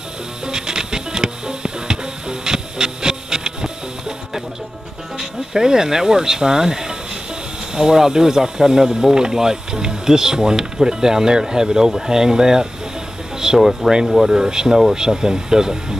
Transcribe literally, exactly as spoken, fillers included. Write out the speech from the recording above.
Okay then, that works fine. Now what I'll do is I'll cut another board like this one, put it down there to have it overhang that, so if rainwater or snow or something doesn't